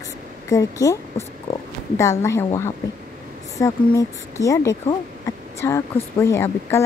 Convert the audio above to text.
करके उसको डालना है वहाँ पे। सब मिक्स किया, देखो अच्छा खुशबू है अभी कलर।